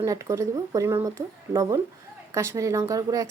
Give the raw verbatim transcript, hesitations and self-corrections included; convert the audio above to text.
Add করে দিব পরিমাণ মতো লবণ, কাশ্মীরি লঙ্কার গুঁড়ো এক।